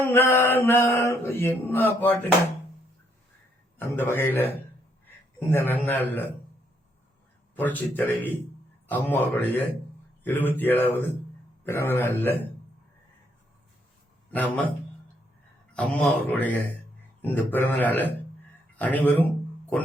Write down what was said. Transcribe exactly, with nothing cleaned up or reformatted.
நா, நா. என்ன பாட்டுங்க! அந்த வகையில் இந்த நன்னாளில் புரட்சி தலைவி அம்மா அவருடைய எழுபத்தி ஏழாவது பிறந்த நாளில் நாம் அம்மா அவர்களுடைய இந்த பிறந்த நாளை அனைவரும்.